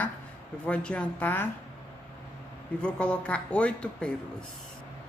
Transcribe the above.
Eu vou adiantar e vou colocar 8 pérolas.